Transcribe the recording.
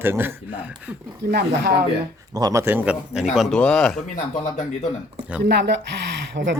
ถึง กินน้ำ กินน้ำกับข้าวเนี่ย มาหอดมาถึงกันอันนี้ก่อนตัว เพิ่นมีน้ำต้อนรับอย่างดีต้นนั้น กินน้ำแล้วว่าซั่น